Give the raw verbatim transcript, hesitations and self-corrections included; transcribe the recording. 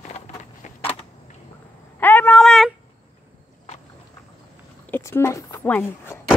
Hey, Roman! It's my friend.